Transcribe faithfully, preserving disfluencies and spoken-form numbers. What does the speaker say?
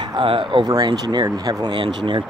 uh, over-engineered and heavily engineered.